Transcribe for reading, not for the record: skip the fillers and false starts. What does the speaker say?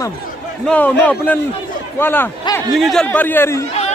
Non, non, bu leen, voilà, ñu ngi jël barrières yi.